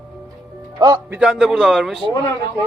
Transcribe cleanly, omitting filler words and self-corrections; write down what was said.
Aa, bir tane de burada varmış.